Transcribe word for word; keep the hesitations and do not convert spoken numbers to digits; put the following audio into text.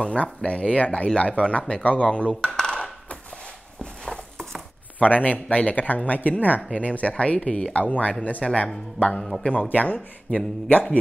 Phần nắp để đậy lại vào nắp này có gòn luôn. Và đây anh em, đây là cái thân máy chính ha. Thì anh em sẽ thấy thì ở ngoài thì nó sẽ làm bằng một cái màu trắng, nhìn rất gì.